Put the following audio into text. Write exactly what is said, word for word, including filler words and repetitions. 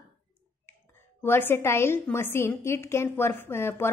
versatile machine. It can.